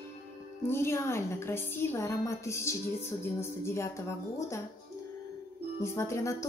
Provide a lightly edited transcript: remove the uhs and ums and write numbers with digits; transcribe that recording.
Нереально красивый аромат 1999 года. Несмотря на то,